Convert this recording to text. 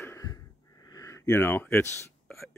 You know, it's.